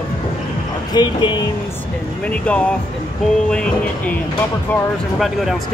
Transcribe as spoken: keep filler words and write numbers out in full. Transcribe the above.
Arcade games and mini golf and bowling and bumper cars, and we're about to go downstairs.